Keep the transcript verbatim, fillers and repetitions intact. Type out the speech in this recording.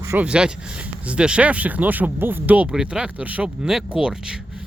Що взяти з дешевших, но щоб був добрий трактор, щоб не корч.